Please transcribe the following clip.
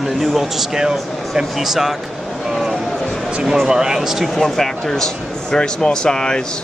The new UltraScale MPSoC. It's in one of our Atlas II form factors, very small size.